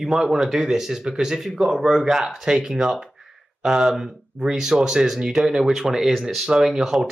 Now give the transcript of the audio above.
You might want to do this is because if you've got a rogue app taking up resources and you don't know which one it is and it's slowing your whole